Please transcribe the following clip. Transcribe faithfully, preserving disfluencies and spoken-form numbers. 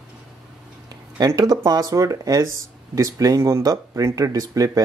Enter the password as displaying on the printer display panel.